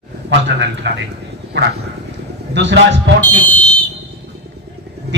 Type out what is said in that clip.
Hostel खिलाड़ी कोड़ा। दूसरा spot kick.